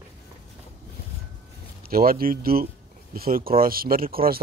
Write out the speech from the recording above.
Okay, what do you do before you cross? Bera ni cross.